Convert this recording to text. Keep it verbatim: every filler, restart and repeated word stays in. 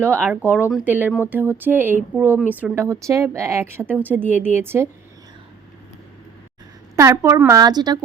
আর গরম তেলের মধ্যে হচ্ছে এই পুরো মিশ্রণটা হচ্ছে একসাথে হচ্ছে দিয়ে দিয়েছে। তারপর মা যেটা।